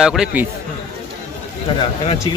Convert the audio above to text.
টাকা করে পিস। আচ্ছা, এখানে।